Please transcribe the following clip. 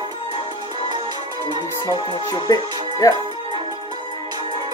We'll be smoking with your bitch. Yeah.